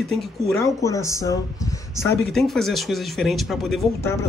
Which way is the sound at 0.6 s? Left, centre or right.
Centre.